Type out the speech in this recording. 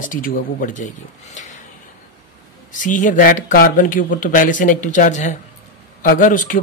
जो है वो बढ़ जाएगी। See here that carbon के ऊपर तो पहले से नेगेटिव चार्ज है, अगर उसके